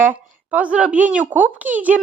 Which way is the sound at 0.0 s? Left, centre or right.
Right.